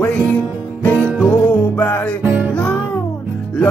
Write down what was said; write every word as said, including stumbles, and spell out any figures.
Way, ain't nobody, Lord.